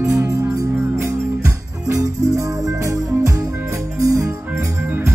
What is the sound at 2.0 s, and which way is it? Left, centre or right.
Music, right.